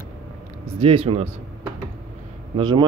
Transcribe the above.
Здесь у нас нажимаем.